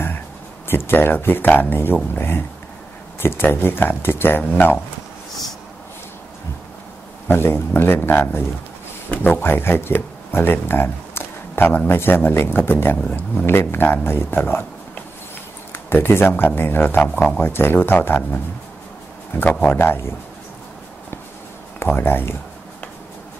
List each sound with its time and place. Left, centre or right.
0.7 s speech: left
7.2 s speech: left
12.9 s speech: left
13.5 s speech: left
15.7 s speech: left
19.6 s speech: left
21.8 s speech: left